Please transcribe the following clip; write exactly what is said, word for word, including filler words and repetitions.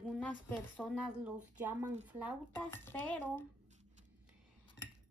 Algunas personas los llaman flautas, pero